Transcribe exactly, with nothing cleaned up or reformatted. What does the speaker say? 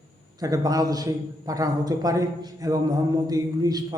তাকে বাংলাদেশে পাঠানো হতে পারে এবং মোহাম্মদ ইউনূস।